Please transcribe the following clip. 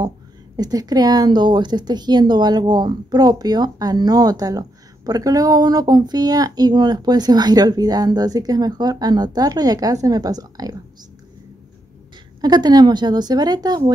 Estés creando o estés tejiendo algo propio, anótalo, porque luego uno confía y uno después se va a ir olvidando, así que es mejor anotarlo. Y acá se me pasó, ahí vamos. Acá tenemos ya 12 varetas. Voy